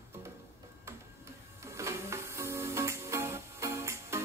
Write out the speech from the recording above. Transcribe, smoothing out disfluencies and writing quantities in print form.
(no speech)